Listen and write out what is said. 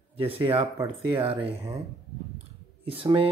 जैसे आप पढ़ते आ रहे हैं, इसमें।